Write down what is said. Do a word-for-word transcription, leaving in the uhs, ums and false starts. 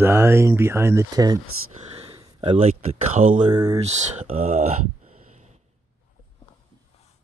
Design behind the tents. I like the colors. Uh,